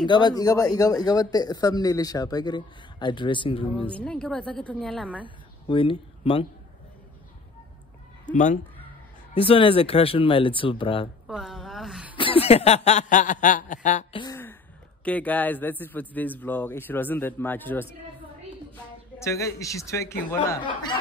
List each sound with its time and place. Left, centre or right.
0.0 s a man's voice: centre
3.8 s a woman's voice: centre
5.2 s speech: left
8.3 s speech: left
9.3 s chuckle: left
11.2 s a sound: centre
12.2 s chuckle: left
14.2 s a sound: centre
15.0 s a man's voice: centre
19.1 s a man's voice: centre
20.6 s chuckle: centre